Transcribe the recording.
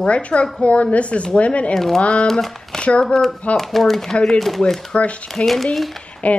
Retrocorn, this is lemon and lime sherbet popcorn coated with crushed candy. And